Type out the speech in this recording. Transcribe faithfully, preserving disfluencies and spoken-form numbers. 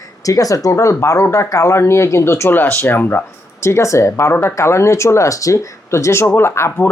ঠিক আছে? টোটাল বারোটা কালার নিয়ে কিন্তু চলে আসি আমরা, ঠিক আছে? বারোটা কালার নিয়ে চলে আসছি। তো যে সকল আপুরা।